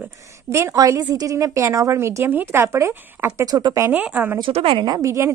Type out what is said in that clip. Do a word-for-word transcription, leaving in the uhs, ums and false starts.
Then oil is heated in a pan over medium heat. তারপরে একটা ছোট প্যানে, মানে ছোট প্যানে না, বিরিয়ানি।